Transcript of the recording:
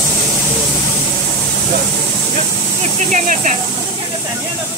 这两个山。